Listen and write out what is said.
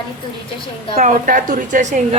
आणि तुरीच्या शेंगा. पावटा, तुरीच्या शेंगा.